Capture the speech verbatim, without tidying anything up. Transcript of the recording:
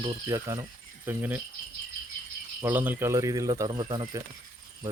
വൃത്തിയാക്കാനും തെങ്ങിന് വെള്ളം നിൽക്കാനുള്ള രീതിയിലുള്ള തടം വെട്ടാനൊക്കെ.